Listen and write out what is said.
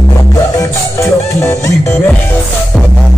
Jockey Remix.